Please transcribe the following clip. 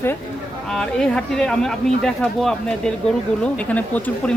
আর এই হাটিরে আমি দেখাবো আপনাদের গরুগুলো। এখানে প্রচুর পরিমাণ।